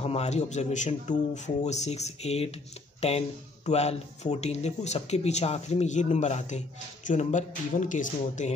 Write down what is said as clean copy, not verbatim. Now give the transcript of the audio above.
हमारी ऑब्जर्वेशन 2, 4, 6, 8, 10, 12, 14, देखो सबके पीछे आखिरी में ये नंबर आते हैं जो number even case में होते हैं।